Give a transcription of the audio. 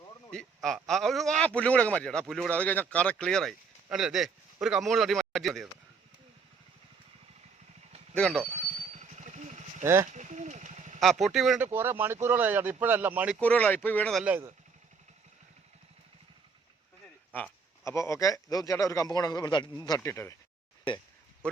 ഈ ആ ആ, ആ പുല്ലും കൂടെ അങ്ങ് മാറ്റിയേട്ടാ. ആ പുല്ലും കൂടെ അത് കഴിഞ്ഞാൽ കറ ക്ലിയറായി. കണ്ടില്ലേ? ദേ ഒരു കമ്പ് കൂടെ തട്ടി മാറ്റി മതി. അത് ഇത് കണ്ടോ? ആ പൊട്ടി വീണിട്ട് കുറേ മണിക്കൂറുകളായി ചേട്ടാ. ഇപ്പോഴല്ല, മണിക്കൂറുകളായി. ഇപ്പോൾ വീണതല്ല ഇത്. ആ അപ്പോൾ ഓക്കെ, ഇത് ചേട്ടാ ഒരു കമ്പും കൂടെ അങ്ങ് തട്ടിയിട്ടേ.